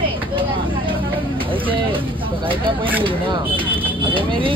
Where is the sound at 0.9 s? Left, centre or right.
Right.